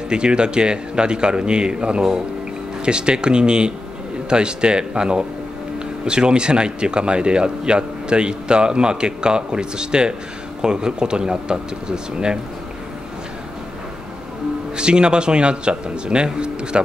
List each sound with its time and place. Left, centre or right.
0.1 s speech: right
14.8 s speech: right